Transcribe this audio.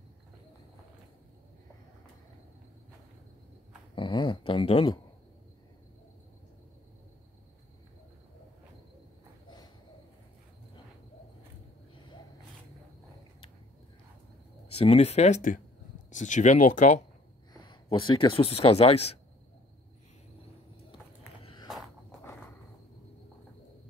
Ah, tá andando? Se manifeste. Se estiver no local. Você que assusta os casais.